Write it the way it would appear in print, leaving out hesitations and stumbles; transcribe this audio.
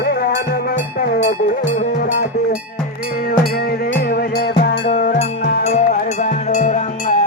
Hanumant गुरु. जय देव जय देव जय पांडुरंगा, Hari पांडुरंगा.